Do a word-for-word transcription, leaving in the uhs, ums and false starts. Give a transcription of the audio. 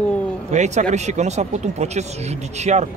Păi aici s-a greșit, că nu s-a făcut un proces judiciar.